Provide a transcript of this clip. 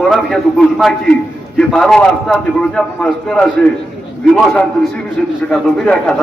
Χωράφια του Κοσμάκη και παρόλα αυτά τη χρονιά που μας πέρασε δηλώσαν 3,5 δισεκατομμύρια.